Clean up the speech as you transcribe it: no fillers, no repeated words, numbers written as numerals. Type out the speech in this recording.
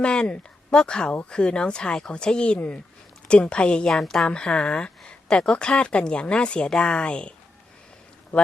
ม่นว่าเขาคือน้องชายของชยิน จึงพยายามตามหา แต่ก็คลาดกันอย่างน่าเสียดาย